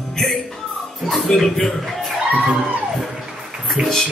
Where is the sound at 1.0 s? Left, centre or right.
Centre.